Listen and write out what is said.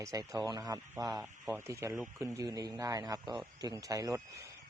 ใส่ทองนะครับ ว่าพอที่จะลุกขึ้นยืนเองได้นะครับ ก็จึงใช้รถ